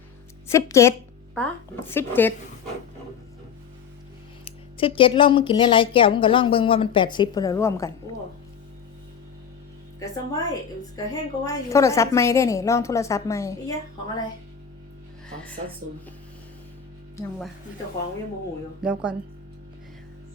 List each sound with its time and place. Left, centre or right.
0.5 s a woman's voice: centre
4.4 s a woman's voice: centre
10.0 s a woman's voice: centre
18.8 s speech: centre